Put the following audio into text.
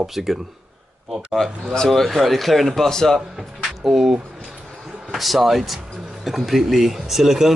Bob's a good one. Right, so we're currently clearing the bus up. All sides are completely silicone.